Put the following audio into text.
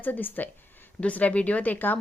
दिसतंय. दुसऱ्या व्हिडिओत एका